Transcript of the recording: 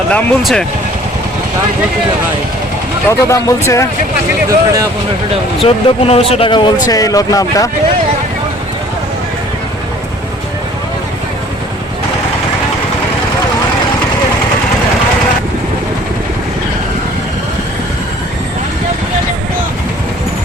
দাম বলছে? কত দাম বলছে? 1400-1500 টাকা বলছে এই লকনামটা।